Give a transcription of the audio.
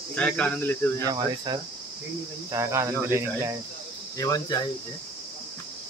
चाय का आनंद लेते हुए ये हमारे सर चाय का आनंद लेने के लिए आए। A1 चाय है।